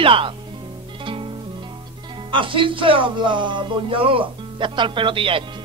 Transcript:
Así se habla, doña Lola. Ya está el pelotilla este.